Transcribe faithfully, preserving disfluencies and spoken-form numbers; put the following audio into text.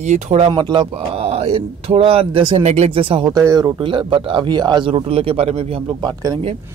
ये थोड़ा मतलब आ, ये थोड़ा जैसे नेग्लेक्ट जैसा होता है रोटोलर, बट अभी आज रोटोलर के बारे में भी हम लोग बात करेंगे।